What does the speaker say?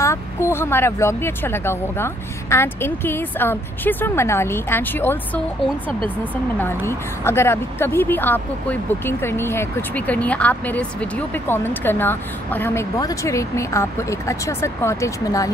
आपको हमारा व्लॉग भी अच्छा लगा होगा। And in case she is from Manali and she also owns a business in Manali. अगर अभी कभी भी आपको कोई बुकिंग करनी है, कुछ भी करनी है, आप मेरे इस वीडियो पे कमेंट करना और हम एक बहुत अच्छे रेट में आपको एक अच्छा सा कॉटेज मनाली।